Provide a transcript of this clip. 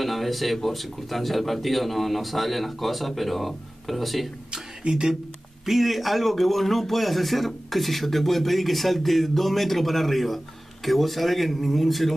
A veces por circunstancias del partido no salen las cosas, pero sí. Y te pide algo que vos no puedas hacer, qué sé yo, te puede pedir que salte 2 metros para arriba, que vos sabés que ningún ser humano.